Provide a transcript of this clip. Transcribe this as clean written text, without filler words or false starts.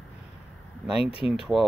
1912.